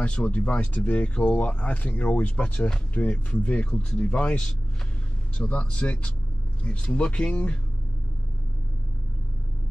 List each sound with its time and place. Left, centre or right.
0.0 s speech: left